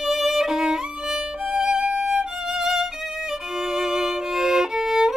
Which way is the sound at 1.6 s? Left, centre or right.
Centre.